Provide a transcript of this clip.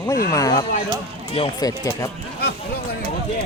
ไม่มาครับ โยงเฟส7ครับ